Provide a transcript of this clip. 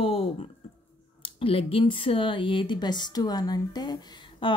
Leggings ఏది best అని అంటే.